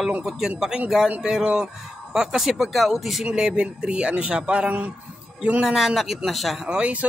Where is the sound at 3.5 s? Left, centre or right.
Right.